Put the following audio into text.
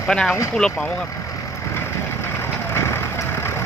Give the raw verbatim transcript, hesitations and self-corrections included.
ปัญหาของผู้รับเหมาครับ